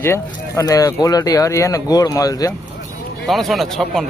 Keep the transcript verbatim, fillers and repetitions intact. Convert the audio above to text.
છે અને ક્વોલિટી સારી અને ગોળ માલ છે. ત્રણસો ને છપ્પન.